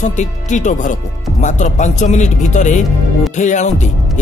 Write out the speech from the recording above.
ଟିଟୋ ଘରକୁ। ମାତ୍ର 5 ମିନିଟ୍ ଭିତରେ ଉଠେଇ ଆଣନ୍ତି।